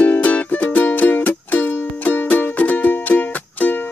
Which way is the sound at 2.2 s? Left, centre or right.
Left.